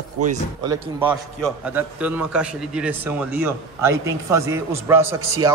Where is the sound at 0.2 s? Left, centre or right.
Centre.